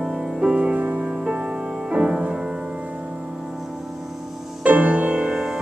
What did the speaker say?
(no speech)